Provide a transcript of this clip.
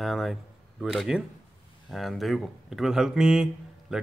And I do it again, and there you go. It will help me. Let